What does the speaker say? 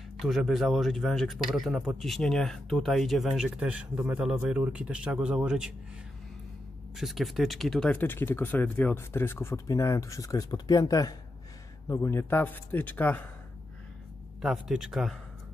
Tu, żeby założyć wężyk z powrotem na podciśnienie. Tutaj idzie wężyk też do metalowej rurki, też trzeba go założyć. Wszystkie wtyczki, tutaj wtyczki tylko sobie dwie od wtrysków odpinałem, tu wszystko jest podpięte. No ogólnie ta wtyczka, ta wtyczka.